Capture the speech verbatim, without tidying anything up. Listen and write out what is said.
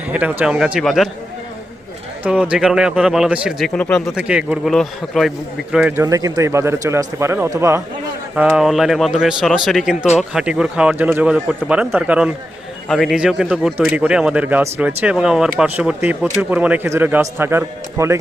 এটা হচ্ছে আমগাছি বাজার। তো যে কারণে আপনারা বাংলাদেশের যে কোনো প্রান্ত থেকে গুড়গুলো ক্রয় বিক্রয়ের জন্য কিন্তু এই বাজারে চলে আসতে পারেন, অথবা অনলাইনের মাধ্যমে সরাসরি কিন্তু খাঁটি গুড় খাওয়ার জন্য যোগাযোগ করতে পারেন। তার কারণ আমি নিজেও কিন্তু গুড় তৈরি করি, আমাদের গাছ রয়েছে এবং আমার পার্শ্ববর্তী প্রচুর পরিমাণে খেজুরের গাছ থাকার ফলে।